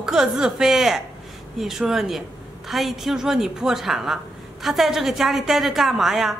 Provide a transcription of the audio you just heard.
各自飞。你说说你，他一听说你破产了，他在这个家里待着干嘛呀？